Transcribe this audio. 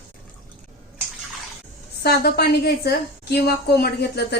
साधं पाणी घ्यायचं किंवा कोमट घेतलं.